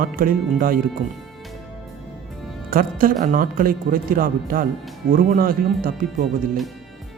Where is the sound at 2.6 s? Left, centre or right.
Right.